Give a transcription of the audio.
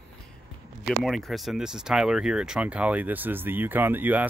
Good morning, Kristen. This is Tyler here at Troncalli. This is the Yukon that you asked